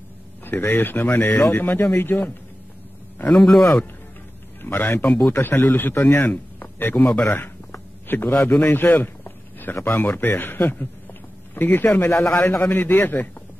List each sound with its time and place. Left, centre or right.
0.4 s speech: left
4.6 s a man's voice: left
8.5 s a sound: left
9.8 s speech: left
12.1 s a man's voice: left
12.6 s speech: left